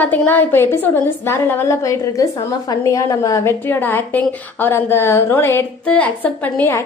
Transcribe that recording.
பார்த்தீங்கன்னா இப்போ எபிசோட் வந்து வேற லெவலில் போயிட்டு இருக்கு. செம்ம ஃபன்னியாக நம்ம வெற்றியோட ஆக்டிங், அவர் அந்த ரோலை எடுத்து அக்செப்ட் பண்ணி.